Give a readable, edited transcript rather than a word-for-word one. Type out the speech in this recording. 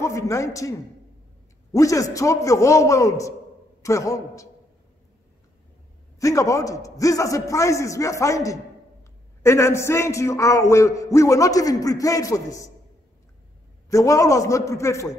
COVID-19, which has stopped the whole world to a halt. Think about it. These are surprises we are finding. And I'm saying to you, we were not even prepared for this. The world was not prepared for it.